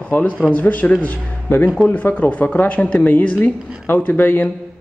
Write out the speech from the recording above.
خالص، transverse ridge ما بين كل فقره وفقره عشان تميز لي أو تبين.